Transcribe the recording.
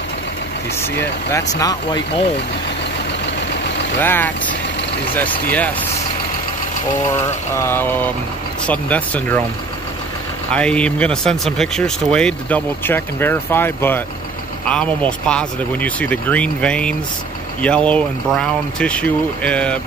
Do you see it? That's not white mold. That is SDS, or sudden death syndrome. I am going to send some pictures to Wade to double check and verify, but I'm almost positive when you see the green veins, yellow and brown tissue.